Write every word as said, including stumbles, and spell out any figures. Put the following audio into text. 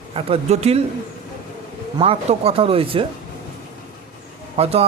একটা জটিল মারাত্মক কথা রয়েছে, হয়তো।